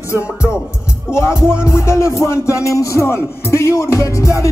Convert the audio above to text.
Him dumb. Walk one with elephant and him son. The youth vex daddy.